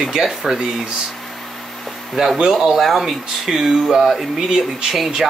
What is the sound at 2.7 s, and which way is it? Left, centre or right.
Speech, centre.